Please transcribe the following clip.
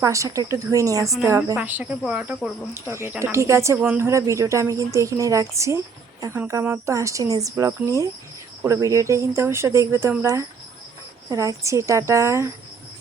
পাট শাকটা একটু ধুয়ে নিয়ে আসতে হবে। পাট শাকের বড়াটা করবো তরকারিটা। তো ঠিক আছে বন্ধুরা, ভিডিওটা আমি কিন্তু এখানেই রাখছি এখনকার মতো। আসছি নেক্সট ব্লগ নিয়ে, পুরো ভিডিওটাই কিন্তু অবশ্যই দেখবে তোমরা। রাখছি, টাটা।